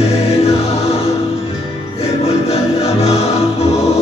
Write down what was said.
De vuelta al trabajo.